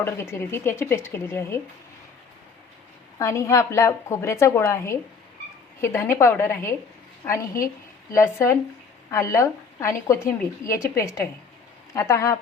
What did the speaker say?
Powder घेतलेली होती, त्याची पेस्ट केलेली आहे. आणि हा आपला खोबऱ्याचा गोळा आहे, हे धने पावडर आहे आणि ही लसण, आलं आणि कोथिंबीर याची पेस्ट आहे. आता हा.